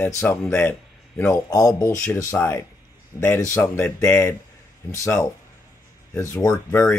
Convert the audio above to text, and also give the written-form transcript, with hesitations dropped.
That's something that, you know, all bullshit aside, that is something that Dad himself has worked very